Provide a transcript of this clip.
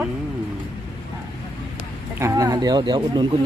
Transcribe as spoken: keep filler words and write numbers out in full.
อืม อ่ะนะฮะเดี๋ยวเดี๋ยวอุดหนุนคุณ